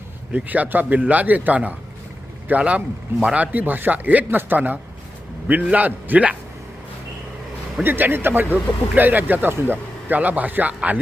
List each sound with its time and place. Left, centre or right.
0.3 s a man's voice: right
7.8 s a man's voice: right